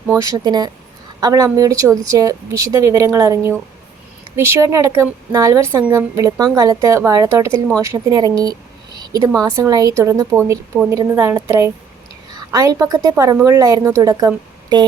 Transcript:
മോഷണത്തിന്. അവൾ അമ്മയോട് ചോദിച്ച് വിശദ വിവരങ്ങളറിഞ്ഞു. വിശ്വേട്ടനടക്കം നാൽവർ സംഘം വെളുപ്പാങ്കാലത്ത് വാഴത്തോട്ടത്തിൽ മോഷണത്തിനിറങ്ങി. ഇത് മാസങ്ങളായി തുടർന്നു പോന്നിരുന്നതാണത്രേ. അയൽപ്പക്കത്തെ പറമ്പുകളിലായിരുന്നു തുടക്കം.